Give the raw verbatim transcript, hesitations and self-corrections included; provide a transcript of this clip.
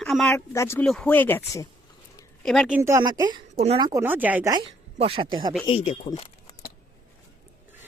আমার গাছগুলো হয়ে গেছে, এবার কিন্তু আমাকে কোনো না কোনো জায়গায় বসাতে হবে। এই দেখুন।